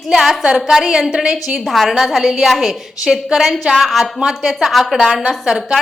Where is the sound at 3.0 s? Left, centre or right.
Centre.